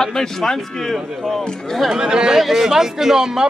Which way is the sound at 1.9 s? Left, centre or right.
Right.